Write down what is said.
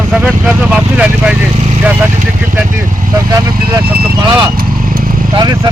सरसकट कर्जमाफी झाली पाहिजे. यासाठी देखील त्यांनी सरकारने दिलेला शब्द पाळावा. स्थानिक.